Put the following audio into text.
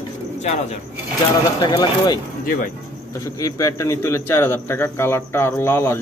4000। 4000 টাকা লাগবে ভাই? জি ভাই। দর্শক এই প্যাডটা নিতে হলে 4000 টাকা। কালারটা আরো লাল।